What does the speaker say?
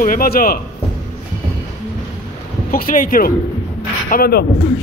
왜 맞아? 훅 스트레이트로 한 번 더.